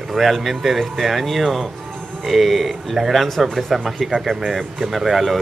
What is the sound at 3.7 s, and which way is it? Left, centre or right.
A man's voice, centre.